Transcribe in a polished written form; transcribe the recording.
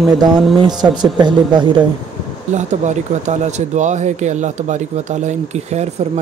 मैदान में सबसे पहले बाहर आए। अल्लाह तबारक व तआला से दुआ है कि अल्लाह तबारक व तआला इनकी खैर फरमाए।